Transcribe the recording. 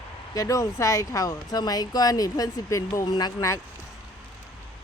กระด้งทรายข้าวสมัยก่อนนี่เพิ่นสิเป็นบ่มหนักๆ